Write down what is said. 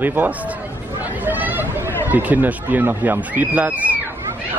Currywurst. Die Kinder spielen noch hier am Spielplatz.